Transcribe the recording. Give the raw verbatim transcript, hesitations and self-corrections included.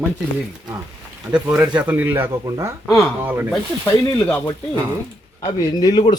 మంచి నీళ్ళు. ఆ, అంటే ఫ్లోరైడ్ శాతం నీళ్ళు లేకోకుండా ఆ, మామూలుగా నీళ్ళు. మంచి పై నీళ్ళు కాబట్టి అవి నీళ్ళు కూడా.